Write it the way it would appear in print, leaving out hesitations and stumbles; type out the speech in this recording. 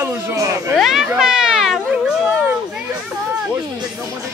Jovem! Epa! Uhul! Hoje não mandei.